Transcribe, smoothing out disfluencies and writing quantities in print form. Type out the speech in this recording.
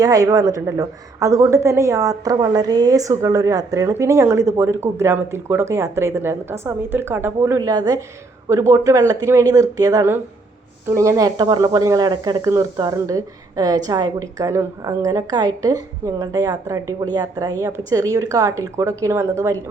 Highway വന്നിട്ടുണ്ടല്ലോ. അതുകൊണ്ട് തന്നെ യാത്ര വളരെ സുഖമുള്ളൊരു യാത്രയാണ്. പിന്നെ ഞങ്ങൾ ഇതുപോലൊരു കുഗ്രാമത്തിൽ കൂടെ ഒക്കെ യാത്ര ചെയ്തിട്ടുണ്ടായിരുന്നു. ആ സമയത്തൊരു കട പോലും ഇല്ലാതെ ഒരു ബോട്ടിൽ വെള്ളത്തിന് വേണ്ടി നിർത്തിയതാണ്. പിന്നെ ഞാൻ നേരത്തെ പറഞ്ഞ പോലെ ഞങ്ങൾ ഇടയ്ക്കിടയ്ക്ക് നിർത്താറുണ്ട് ചായ കുടിക്കാനും അങ്ങനെയൊക്കെ ആയിട്ട് ഞങ്ങളുടെ യാത്ര അടിപൊളി യാത്രയായി. അപ്പോൾ ചെറിയൊരു കാട്ടിൽ കൂടെ ഒക്കെയാണ് വന്നത്.